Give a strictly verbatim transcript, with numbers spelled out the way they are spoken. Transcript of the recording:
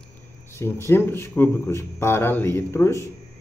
Centímetros cúbicos para litros.